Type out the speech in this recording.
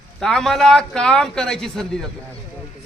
तर आम्हाला काम करायची संधी देतो.